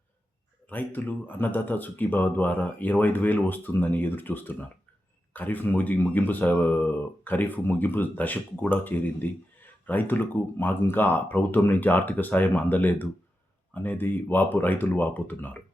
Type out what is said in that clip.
రైతులు అన్నదాత సుఖీభవ ద్వారా 25,000 వస్తుందని ఎదురు చూస్తున్నారు. ఖరీఫ్ ముగింపు దశకు కూడా చేరింది. రైతులకు మాకు ఇంకా ప్రభుత్వం నుంచి ఆర్థిక సాయం అందలేదు అనేది రైతులు వాపోతున్నారు.